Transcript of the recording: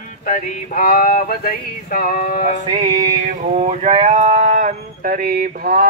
तरी भाव जैसा. असे हो जयांतरी.